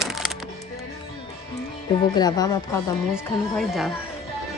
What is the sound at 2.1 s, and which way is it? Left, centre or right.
Speech, centre.